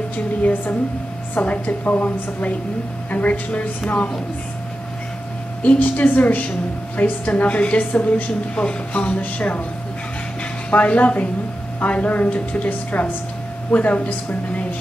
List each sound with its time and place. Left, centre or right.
0.4 s a woman's voice: left
1.4 s a woman's voice: left
5.6 s a woman's voice: left
8.5 s speech: left
9.2 s a woman's voice: left
10.7 s a woman's voice: left